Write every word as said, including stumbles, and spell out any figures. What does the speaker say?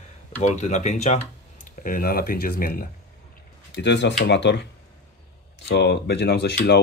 wolty napięcia na napięcie zmienne. I to jest transformator, co będzie nam zasilał.